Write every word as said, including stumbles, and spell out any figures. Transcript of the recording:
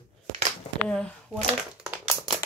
Uh, water.